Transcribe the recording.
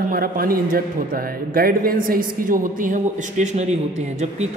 हमारा पानी इंजेक्ट होता है। गाइड वेन्स है इसकी जो होती हैं वो स्टेशनरी होती हैं, जबकि।